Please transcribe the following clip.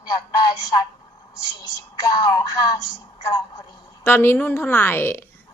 อยากได้สัก49 50กำลังพอดี ตอนนี้นุ่นเท่าไหร่